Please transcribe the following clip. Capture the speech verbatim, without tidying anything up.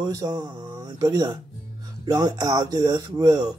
On. Break it down. Long after the thrill.